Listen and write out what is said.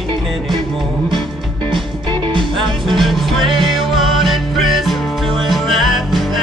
Anymore. I turned 21 in prison, doing life.